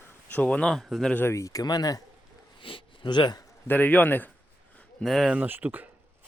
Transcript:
Що вона з нержавійки. У мене вже дерев'яних не на штук.